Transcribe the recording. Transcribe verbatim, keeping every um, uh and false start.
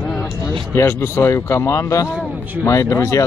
Я жду свою команду. Мои друзья.